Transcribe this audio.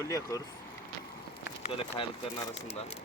Yakıyoruz. Şöyle kayalıkların arasında.